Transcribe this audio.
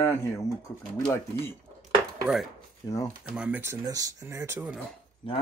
Around here when we're cooking, we like to eat. Right. You know? Am I mixing this in there too or no?